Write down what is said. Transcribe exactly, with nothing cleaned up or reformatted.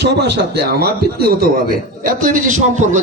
সবার সাথে আমার ব্যক্তিগতভাবে এত বেশি সম্পর্ক।